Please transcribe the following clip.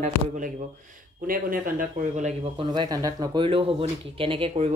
কৰিব লাগিব, কোনে কোনে কণ্ডাক্ট কৰিব লাগিব, কোনোবাই কণ্ডাক্ট নকৰিলেও হ'ব নেকি, কেনেকৈ কৰিব।